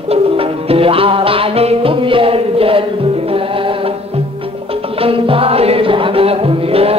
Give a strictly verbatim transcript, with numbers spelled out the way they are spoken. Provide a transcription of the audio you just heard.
العار عليكم يا رجال الناس، شنطاري عماكم يا.